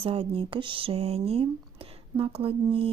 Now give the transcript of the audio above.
Задні кишені накладні.